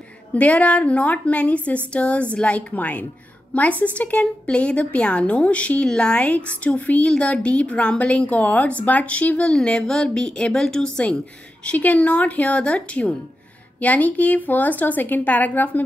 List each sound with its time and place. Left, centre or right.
0.3 s a woman's voice: left
11.6 s a woman's voice: left